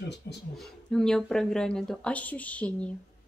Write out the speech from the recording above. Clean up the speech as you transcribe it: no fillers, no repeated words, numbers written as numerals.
Сейчас посмотрим. У меня в программе, да, ощущения.